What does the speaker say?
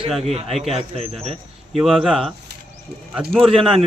ಆಗಿ ಆಯ್ಕೆ ಆಗ್ತಾ ಇದ್ದಾರೆ. ಇವಾಗ 13 ಜನ.